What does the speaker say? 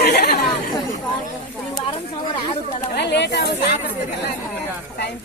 Late ஆகும் சாப்பிட்றதுக்கெல்லாம்.